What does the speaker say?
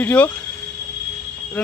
Video.